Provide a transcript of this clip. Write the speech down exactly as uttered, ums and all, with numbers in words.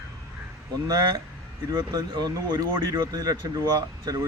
ഒന്ന് ഇരുപത്തഞ്ച് ഒന്ന് ഒരു കോടി ഇരുപത്തഞ്ച് ലക്ഷം രൂപ ചെലവഴിച്ചു.